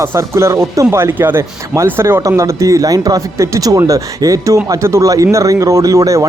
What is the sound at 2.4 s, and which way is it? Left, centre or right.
Speech, right.